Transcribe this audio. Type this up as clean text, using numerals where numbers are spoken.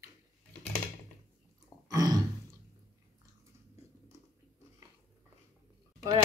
Ora.